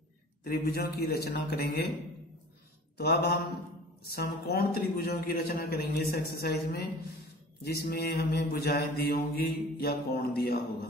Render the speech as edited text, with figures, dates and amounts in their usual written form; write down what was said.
त्रिभुजों की रचना करेंगे। तो अब हम समकोण त्रिभुजों की रचना करेंगे इस एक्सरसाइज में, जिसमें हमें भुजाएं दी होंगी या कोण दिया होगा।